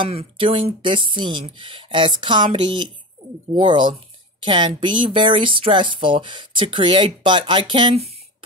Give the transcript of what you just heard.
Doing this scene as comedy world can be very stressful to create, but I can